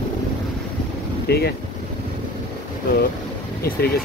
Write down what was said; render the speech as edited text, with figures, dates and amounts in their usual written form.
ठीक है। तो इस तरीके से।